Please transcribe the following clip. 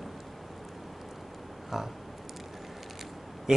啊。